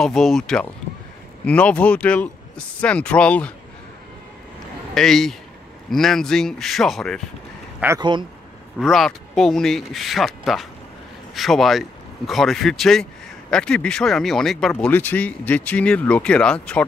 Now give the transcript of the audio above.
Novotel central এই Nanjing শহরের। এখন রাত 6:45, সবাই ঘরে ফিরছে। একটি বিষয় আমি অনেকবার বলেছি যে চীনের লোকেরা 6টা।